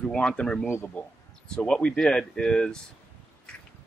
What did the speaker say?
We want them removable. So what we did is